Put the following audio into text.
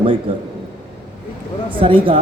Mic. Sir, ಈಗ.